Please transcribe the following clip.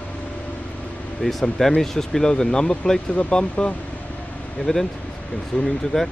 There's some damage just below the number plate to the bumper, evident. You can zoom into that.